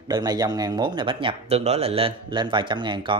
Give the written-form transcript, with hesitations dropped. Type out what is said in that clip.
Đợt này dòng 1001 này bách nhập tương đối là lên vài trăm ngàn con.